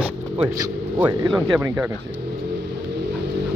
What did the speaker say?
Oi, oi, ele não quer brincar contigo.